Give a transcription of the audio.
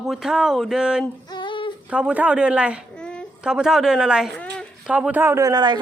ผู้เฒ่าเดิน ทอผู้เฒ่าเดินอะไร ทอผู้เฒ่าเดินอะไร ทอผู้เฒ่าเดินอะไร